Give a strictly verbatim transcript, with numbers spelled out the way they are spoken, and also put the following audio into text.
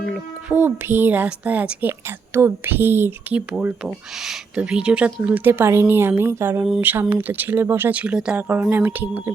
খুব ভিড় রাস্তায় আজকে, এত ভিড় কি বলবো। তো ভিডিওটা তুলতে পারিনি আমি, কারণ সামনে তো ছেলে বসা ছিল, তার কারণে আমি ঠিকমতো।